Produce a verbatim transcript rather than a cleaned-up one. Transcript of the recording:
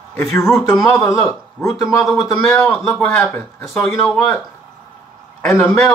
If you root the mother, look, root the mother with the male, look what happened. And so you know what? And the male